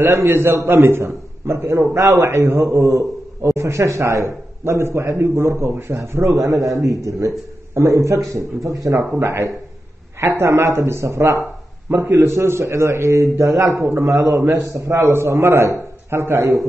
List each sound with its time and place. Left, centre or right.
0.0 s a man's voice: right
9.2 s a man's voice: right